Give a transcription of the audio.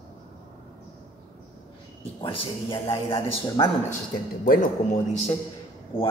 ¿Y cuál sería la edad de su hermano, mi asistente? Bueno, como dice,